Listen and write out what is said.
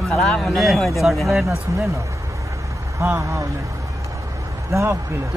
खराब होने नहीं। सटले ना सुने ना। हाँ हाँ, उन्हें लहा के।